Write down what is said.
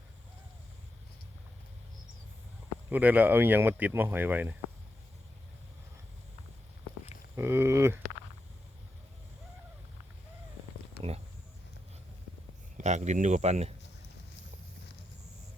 ผู้ใดละเอาอหยังมาติดมาหอยไว้เนี่ย เออ นะ ลากดินอยู่กับปันนี่